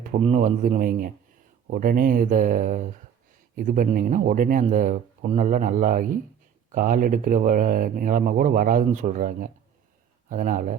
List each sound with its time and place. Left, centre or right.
0.0 s speech: right